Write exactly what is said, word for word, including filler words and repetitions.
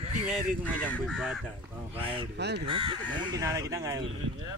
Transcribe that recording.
மாதிரி இருக்கு மச்சான், போய் பார்த்தா காய விடுது. மூன்று நாளைக்கு தான் காய விடுது.